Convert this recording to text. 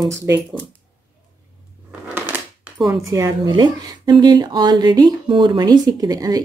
ಪೋಣಿಸ್ಬೇಕು. ಪೋಣಿಸಿ ಆದಮೇಲೆ ನಮಗೆ ಇಲ್ಲಿ ಆಲ್ರೆಡಿ 3 ಮಣಿ ಸಿಕ್ಕಿದೆ. ಅಂದರೆ